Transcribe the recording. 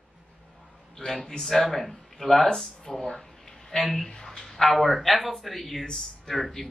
27 plus 4. And our f of 3 is 31.